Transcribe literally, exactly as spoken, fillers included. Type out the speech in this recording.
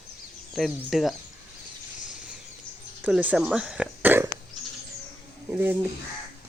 రెడ్గా తులసమ్మ. ఇదేంది?